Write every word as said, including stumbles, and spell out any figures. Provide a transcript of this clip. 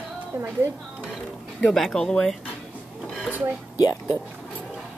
Am I good? Go back all the way. This way? Yeah, good.